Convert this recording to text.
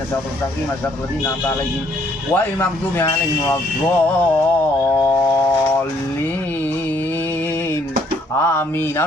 Siratal mustaqim, siratal ladzina an'amta 'alaihim ghairil maghdubi 'alaihim waladdallin. Amin.